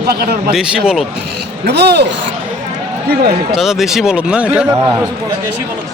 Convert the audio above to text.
দেশি বলদ। চাচা, দেশি বলদ না এটা?